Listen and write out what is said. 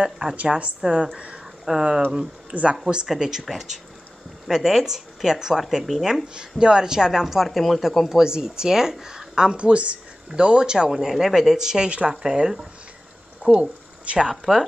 Această zacuscă de ciuperci. Vedeți? Fierb foarte bine, deoarece aveam foarte multă compoziție, am pus două ceaunele, vedeți, și aici la fel, cu ceapă.